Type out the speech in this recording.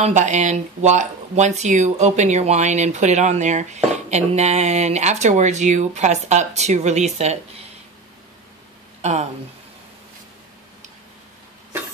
Button once you open your wine and put it on there, and then afterwards you press up to release it.